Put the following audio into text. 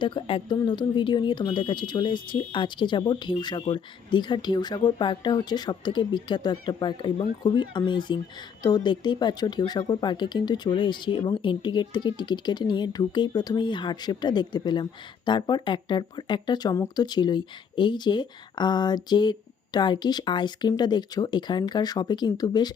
দেখো, একদম নতুন ভিডিও নিয়ে তোমাদের কাছে চলে এসেছি। আজকে যাব ঢেউসাগর। দীঘার ঢেউসাগর পার্কটা হচ্ছে সবথেকে বিখ্যাত একটা পার্ক এবং খুবই অ্যামেজিং। তো দেখতেই পাচ্ছ ঢেউসাগর পার্কে কিন্তু চলে এসেছি এবং এন্ট্রি গেট থেকে টিকিট কেটে নিয়ে ঢুকেই প্রথমে এই হার্ট শেপটা দেখতে পেলাম। তারপর একটার পর একটা চমক তো ছিলই। এই যে টার্কিশ আইসক্রিমটা দেখছো, এখানকার শপে কিন্তু বেশ।